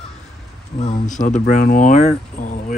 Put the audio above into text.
Alongside the brown wire, all the way.